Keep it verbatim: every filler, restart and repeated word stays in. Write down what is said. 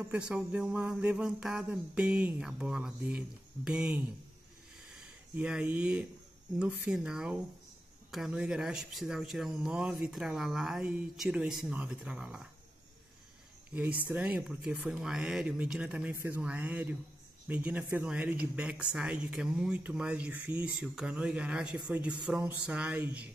O pessoal deu uma levantada bem a bola dele, bem. E aí, no final, Kanoa Igarashi precisava tirar um nove tralalá e tirou esse nove tralalá. E é estranho porque foi um aéreo, Medina também fez um aéreo. Medina fez um aéreo de backside, que é muito mais difícil. Kanoa Igarashi foi de frontside.